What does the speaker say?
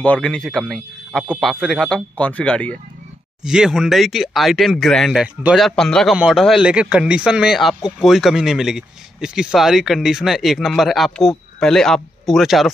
Lamborghini से कम नहीं। आपको पास से दिखाता हूँ कौन सी गाड़ी है। ये हुंडई की i10 grand है, 2015 का मॉडल है, लेकिन कंडीशन में आपको कोई कमी नहीं मिलेगी। इसकी सारी कंडीशन है एक नंबर है। आपको पहले आप पूरा चारों।